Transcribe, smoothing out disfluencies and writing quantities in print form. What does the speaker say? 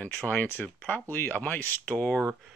And trying to probably, I might store